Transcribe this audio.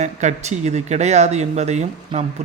கட்சி இது கிடையாது என்பதையும் நாம்.